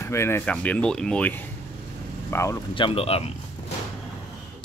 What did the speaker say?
Bên này cảm biến bụi mùi, báo được phần trăm độ ẩm.